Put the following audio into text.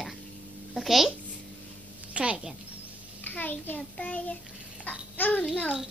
Okay? Try again. Oh no.